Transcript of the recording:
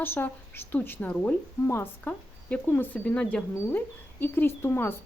Наша штучна роль, маска, яку ми собі надягнули, і крізь ту маску.